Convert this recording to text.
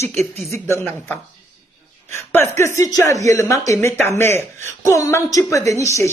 Et physique d'un enfant. Parce que si tu as réellement aimé ta mère, comment tu peux venir chez